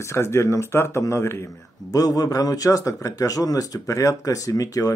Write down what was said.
С раздельным стартом на время. Был выбран участок протяженностью порядка 7 км.